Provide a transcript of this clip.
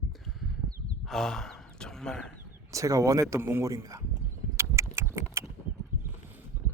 아, 정말 제가 원했던 몽골입니다.